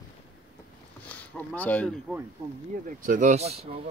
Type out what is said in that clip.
From So this.